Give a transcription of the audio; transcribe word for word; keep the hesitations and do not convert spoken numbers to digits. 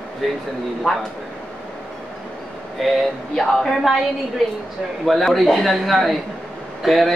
James and Lily What? Potter. And Yeah. Hermione Granger. Wala original nga eh. Pero.